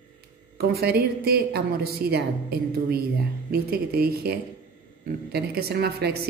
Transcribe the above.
Conferirte amorosidad en tu vida. ¿Viste que te dije? Tenés que ser más flexible.